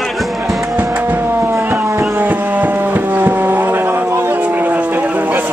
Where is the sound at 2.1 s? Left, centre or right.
Right.